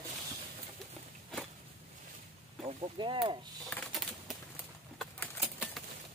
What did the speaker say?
Mogok guys.